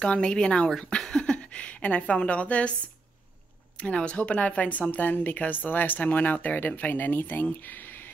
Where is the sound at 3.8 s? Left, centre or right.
Centre.